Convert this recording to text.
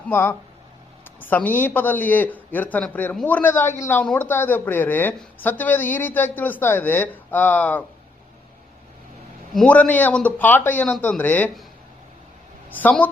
ನಮ್ಮ ಸಮೀಪದಲ್ಲಿಯೇ ಇರ್ತಾನೆ ಪ್ರಿಯರೇ. ಮೂರನೇದಾಗಿ ಇಲ್ಲಿ ನಾವು ನೋಡ್ತಾ ಇದ್ದೇವೆ ಪ್ರಿಯರೇ, ಸತ್ಯವೇದ ಈ ರೀತಿಯಾಗಿ ತಿಳಿಸ್ತಾ ಇದೆ. ಮೂರನೆಯ ಒಂದು ಪಾಠ ಏನಂತಂದ್ರೆ, ಸಮುದ್ರ.